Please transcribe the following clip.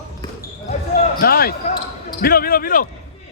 Nice. 밀어, 밀어, 밀어.